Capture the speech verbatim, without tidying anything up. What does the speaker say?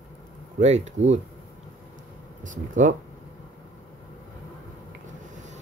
Great, good. 됐습니까?